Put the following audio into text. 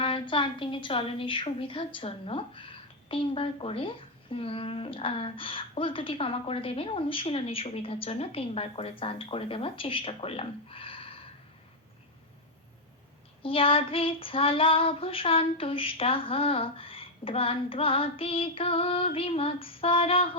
চান্টিংয়ে চলনের সুবিধার জন্য তিনবার করে, ভুল ত্রুটি ক্ষমা করে দেবেন, অনুশীলনের সুবিধার জন্য তিনবার করে চান্ট করে দেওয়ার চেষ্টা করলাম। यादृच्छालाभसन्तुष्टः দ্বন্দ্বাতীতো বিমৎসরः।